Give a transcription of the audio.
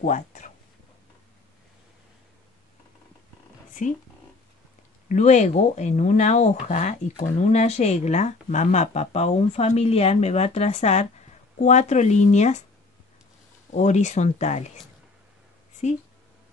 4. ¿Sí? Luego, en una hoja y con una regla, mamá, papá o un familiar me va a trazar 4 líneas horizontales, ¿sí?